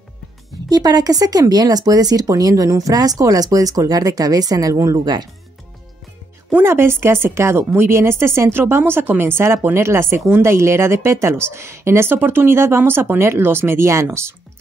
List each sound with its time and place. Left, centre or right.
0.7 s speech: right
6.6 s speech: right